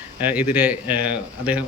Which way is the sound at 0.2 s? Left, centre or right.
Centre.